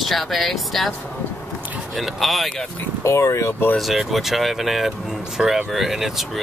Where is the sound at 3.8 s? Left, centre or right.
Centre.